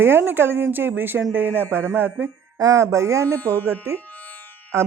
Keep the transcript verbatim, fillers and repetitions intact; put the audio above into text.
భయాన్ని కలిగించే భీషణుడైన పరమాత్మ ఆ భయాన్ని పోగొట్టి.